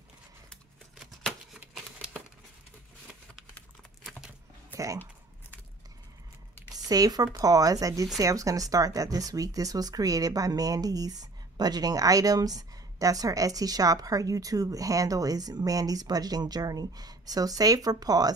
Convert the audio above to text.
Okay. Save for Paws. I did say I was going to start that this week. This was created by Mandy's Budgeting Items. That's her Etsy shop. Her YouTube handle is Mandy's Budgeting Journey. So Save for Paws.